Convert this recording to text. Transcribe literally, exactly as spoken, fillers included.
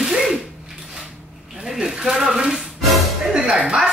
See? Man, they look cut up. Let me. They look like my.